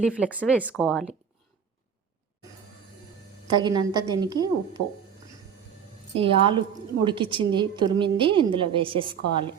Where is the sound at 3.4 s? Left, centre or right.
Centre.